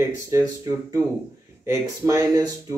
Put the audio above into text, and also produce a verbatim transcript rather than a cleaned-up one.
X tends to two x minus two.